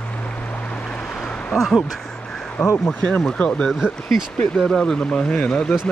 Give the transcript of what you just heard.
I hope my camera caught that. He spit that out into my hand. That's